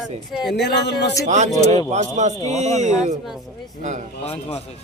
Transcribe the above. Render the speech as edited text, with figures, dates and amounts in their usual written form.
ఎన్ని రోజుల నుంచి? 5 मास की। 5 মাস।